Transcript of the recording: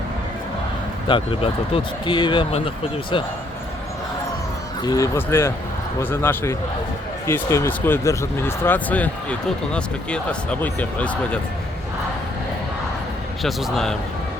Так, ребята, тут в Киеве мы находимся и возле нашей Киевской міської держадміністрації, и тут у нас какие-то события происходят. Сейчас узнаем.